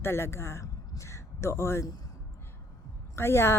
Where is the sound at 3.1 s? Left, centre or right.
Left.